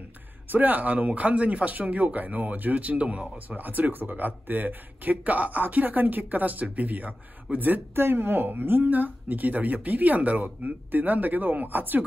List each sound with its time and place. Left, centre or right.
0.5 s speech: right